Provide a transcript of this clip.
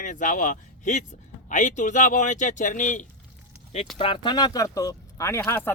जावं हीच आई तुळजाभवानीच्या चरणी एक प्रार्थना करतो आणि हा.